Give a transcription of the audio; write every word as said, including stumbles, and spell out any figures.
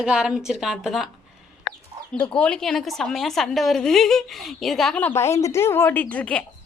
ஆரம்பிச்சிருக்கான் இப்போ தான். இந்த கோழிக்கு எனக்கு செம்மையாக சண்டை வருது. இதுக்காக நான் பயந்துட்டு ஓட்டிகிட்டு இருக்கேன்.